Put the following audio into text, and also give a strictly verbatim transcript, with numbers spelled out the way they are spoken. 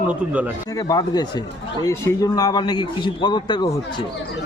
নতুন দল আছে। থেকে বাদ গেছে, এই সেই জন্য আবার নাকি কিছু পদত্যাগও হচ্ছে।